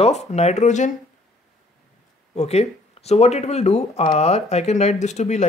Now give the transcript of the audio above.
Of nitrogen. Okay, so what it will do, R, I can write this to be